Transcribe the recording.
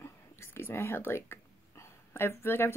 Excuse me, I feel like I have